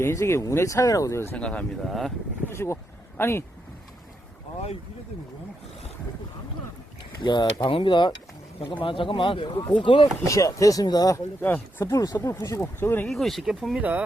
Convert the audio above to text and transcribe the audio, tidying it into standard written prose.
개인적인 운의 차이라고 저는 생각합니다. 보시고, 아니. 아, 이래 되면 야, 방어입니다. 잠깐만, 잠깐만. 됐습니다. 자, 섣불 푸시고. 저거는 이거 쉽게 풉니다.